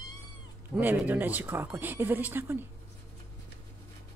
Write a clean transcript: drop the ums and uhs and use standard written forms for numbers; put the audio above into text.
نمی‌دونه چی کار کنه. ولش نکنی.